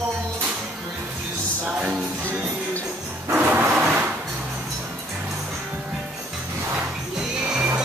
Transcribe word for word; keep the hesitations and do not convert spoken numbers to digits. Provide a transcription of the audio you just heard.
The hanging joint.